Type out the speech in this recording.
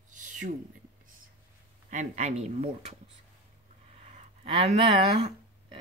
Humans. I mean mortals. And then